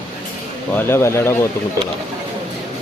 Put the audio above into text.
പല വിലയുടെ പോത്തും കുട്ടികളാണ്.